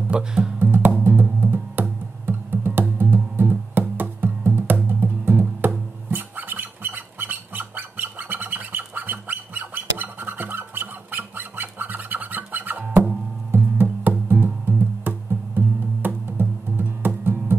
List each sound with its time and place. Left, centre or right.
0.1 s speech: centre
0.6 s music: right